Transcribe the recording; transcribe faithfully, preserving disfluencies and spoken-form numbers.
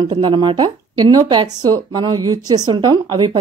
ఉంటుందన్నమాట. ఎన్నో ప్యాక్స్ మనం యూజ్ చేస్తుంటాం, అవి.